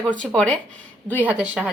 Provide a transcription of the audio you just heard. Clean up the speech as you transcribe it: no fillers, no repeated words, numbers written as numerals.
করছি পরে দুই হাতের সাহায্যে।